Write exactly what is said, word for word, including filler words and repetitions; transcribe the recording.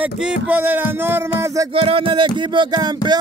Equipo de la Norma se corona el equipo campeón.